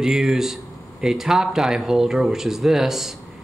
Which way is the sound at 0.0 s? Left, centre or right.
Centre.